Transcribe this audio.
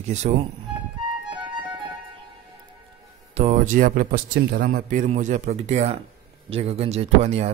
શીખીશું. તો જે આપણે પશ્ચિમ ધારામાં પીર મોજા પ્રગટ્યા, જે ગગન જેઠવાની.